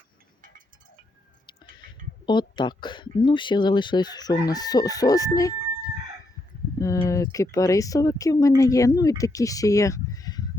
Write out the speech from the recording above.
Отак. Ну, ще залишилось, що в нас сосни, кипарисовики в мене є. Ну і такі ще є.